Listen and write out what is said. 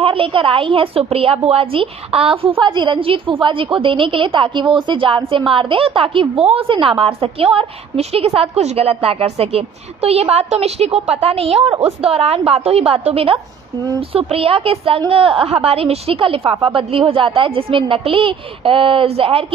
लेकर आई है सुप्रिया बुआ जी फूफा जी, रंजीत फूफा जी को देने के लिए, ताकि वो उसे जान से मार दे, ताकि वो उसे ना मार सके और मिश्री के साथ कुछ गलत ना कर सके। तो ये बात तो मिश्री को पता नहीं है। और उस दौरान बातों ही बातों में ना सुप्रिया के संग हमारी मिश्री का लिफाफा बदली हो जाता है, जिसमें नकली जहर की।